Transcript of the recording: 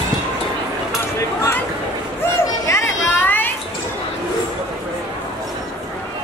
Get it right.